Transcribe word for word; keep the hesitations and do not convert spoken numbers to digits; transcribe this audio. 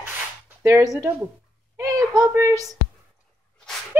There is a double. Hey, puppers.